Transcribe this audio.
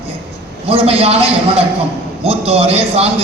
முழுமையான என் வணக்கம். மூத்தோரே சார்ந்து.